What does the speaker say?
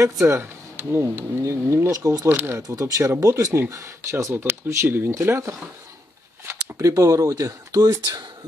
Секция, ну, немножко усложняет вот вообще работу с ним. Сейчас вот отключили вентилятор при повороте. То есть